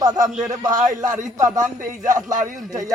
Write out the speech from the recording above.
বাদাম দে রে ভাই, লাড়িত বাদাম দে, যা লাড়ি উল্টাইয়া।